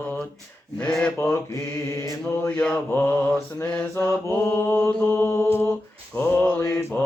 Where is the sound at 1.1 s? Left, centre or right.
Left.